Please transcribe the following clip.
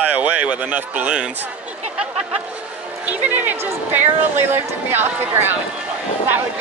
Away with enough balloons. Even if it just barely lifted me off the ground, that would be.